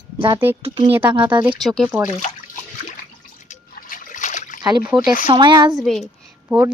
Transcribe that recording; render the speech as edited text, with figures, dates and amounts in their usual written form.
যাতে একটু নেতা কাতাদের চোখে পড়ে। খালি ভোটের সময় আসবে, ভোট।